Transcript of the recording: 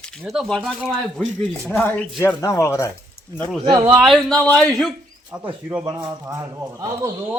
મેં તો બટાકા વાય ભૂલ કરી. ના, એ ઝેર ના વાવરાય, નરું ઝેર. વાયુ ના વાયુ શું? આ તો શીરો બનાવવા થાય જોવા. આ તો જોવા.